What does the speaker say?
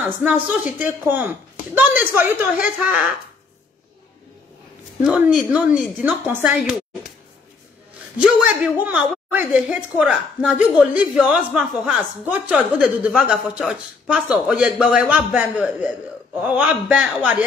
Now so she take come. No need for you to hate her. No need, no need. E no concern you. You will be woman where they hate Korah. Now you go leave your husband for house, go church, go dey do the vaga for church. Pastor, oye gbe wa ben wa ben wa.